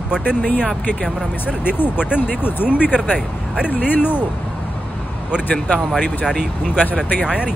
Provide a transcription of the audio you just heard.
Button नहीं है आपके कैमरा में सर, देखो बटन देखो, जूम भी करता है, अरे ले लो। और जनता हमारी बेचारी, उनको ऐसा लगता है कि हाँ यार।